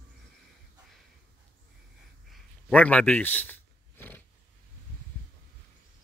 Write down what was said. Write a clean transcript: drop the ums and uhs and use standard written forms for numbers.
Where's my beast?